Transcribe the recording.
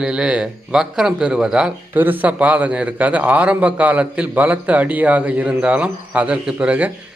வக்கரம் பெறுவதால் பெருசாக பாதகம் இருக்காது. ஆரம்ப காலத்தில் பலத்த அடியாக இருந்தாலும் அதற்கு பிறகு